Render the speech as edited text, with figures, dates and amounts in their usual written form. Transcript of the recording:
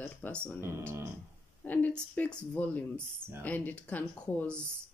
That person, and it speaks volumes, and it can cause.